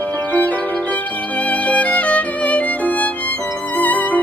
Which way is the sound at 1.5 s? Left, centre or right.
Left.